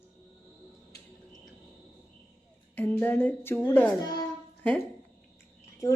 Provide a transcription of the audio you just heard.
എന്താണ്, ചൂടാണ്? ഏ?